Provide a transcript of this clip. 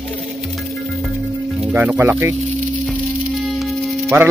Kung gaano kalaki. Para